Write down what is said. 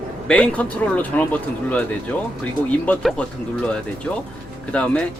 메인 컨트롤러 전원 버튼 눌러야 되죠. 그리고 인버터 버튼 눌러야 되죠. 그 다음에